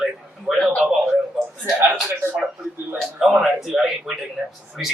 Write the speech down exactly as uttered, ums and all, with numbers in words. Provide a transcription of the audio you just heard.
நம்ம வேலையை பார்ப்போம், அவங்க வேலையை பார்ப்போம். அடுத்த கட்ட படப்பிடிப்புகள்? ஆமா, நான் அடுத்து வேலைக்கு போயிட்டு இருக்கேன்.